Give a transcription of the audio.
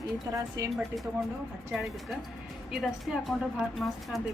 ಈ ಥರ ಸೇಮ್ ಬಟ್ಟೆ ತೊಗೊಂಡು ಹಚ್ಚಾಳ ಇದಕ್ಕೆ. ಇದಷ್ಟೇ ಹಾಕೊಂಡ್ರೆ ಭಾಳ ಮಸ್ತ್ ಕಾಣ್ತೈತಿ.